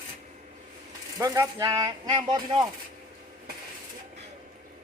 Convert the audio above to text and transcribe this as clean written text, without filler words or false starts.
เบิ่งครับหญ้างามบ่พี่น้อง